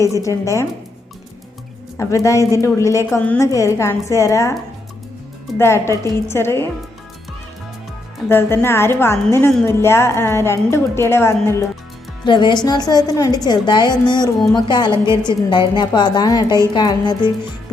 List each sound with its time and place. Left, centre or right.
0.2 s a woman's voice: centre
2.0 s a woman's voice: centre
5.5 s a woman's voice: centre
8.3 s a woman's voice: centre